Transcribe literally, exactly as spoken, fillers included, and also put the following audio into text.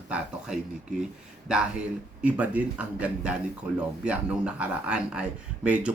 Tato kay Nikki dahil iba din ang ganda ni Colombia. Nung nakaraan ay medyo